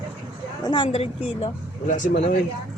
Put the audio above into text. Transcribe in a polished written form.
100 kilo. Wala si Manoy.